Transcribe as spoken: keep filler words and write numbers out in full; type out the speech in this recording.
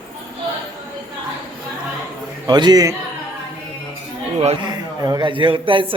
भाऊजी, हे बघा, जेवताय.